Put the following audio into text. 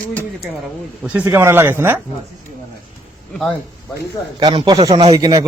CC camera লাগাইছে না, কারণ প্রশাসন আহি কিনা।